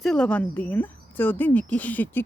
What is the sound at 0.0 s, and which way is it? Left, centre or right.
A woman's voice, centre.